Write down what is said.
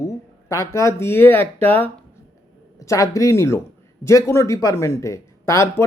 টাকা দিয়ে একটা চাকরি নিল যে কোনো ডিপার্টমেন্টে, তারপর।